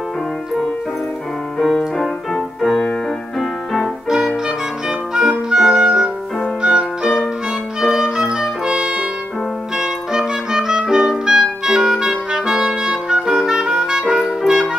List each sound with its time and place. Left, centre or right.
1.6 s music: centre
4.5 s clarinet: centre
6.6 s music: centre
8.2 s music: centre
9.8 s clarinet: centre